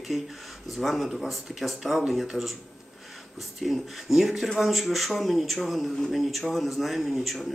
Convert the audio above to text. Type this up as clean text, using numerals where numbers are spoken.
Який з вами до вас таке ставлення, та ж постійно. Ні, Віктор Іванович, ви що, ми нічого не знаємо, ми нічого не.